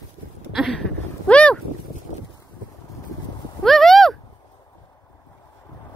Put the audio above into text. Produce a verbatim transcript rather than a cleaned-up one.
Woo! Woohoo!